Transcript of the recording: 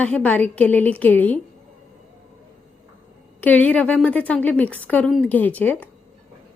आहे बारीक केलेली केळी. केळी रव्यामध्ये चांगली मिक्स करून घ्यायची आहेत.